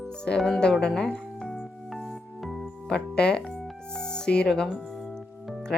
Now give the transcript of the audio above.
செவந்த உடனே பட்டை, சீரகம்,